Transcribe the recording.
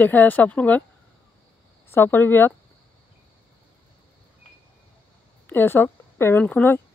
দেখাই আছে, আপোনালোকে চাব পাৰিব ইয়াত। এয়া চাওক, পে'মেণ্টখন হয়।